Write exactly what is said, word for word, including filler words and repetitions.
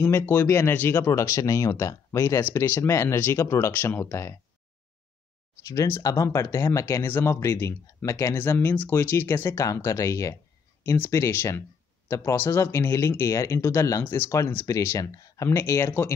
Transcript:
में कोई भी एनर्जी का प्रोडक्शन नहीं होता, वही रेस्पिरेशन में एनर्जी का प्रोडक्शन होता है। स्टूडेंट्स, अब हम पढ़ते हैं mechanism of breathing. Mechanism means कोई चीज़ कैसे काम कर रही है। Inspiration, the process of inhaling air into the lungs is called inspiration. हमने एयर को।